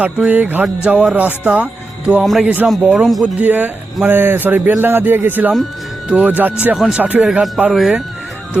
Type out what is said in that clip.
সাটুই ঘাট যাওয়ার রাস্তা। তো আমরা গেছিলাম বহরমপুর দিয়ে, মানে সরি বেলডাঙ্গা দিয়ে গেছিলাম। তো যাচ্ছি এখন সাটুইয়ের ঘাট পার হয়ে। তো।